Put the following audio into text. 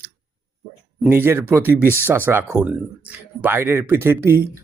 নিজের প্রতি বিশ্বাস রাখুন। বাইরের পৃথিবী।